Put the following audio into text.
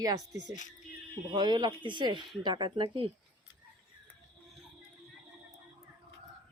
আসতেছে, ভয়ও লাগতেছে, ডাকাত নাকি।